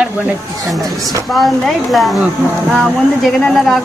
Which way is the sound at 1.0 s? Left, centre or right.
Right.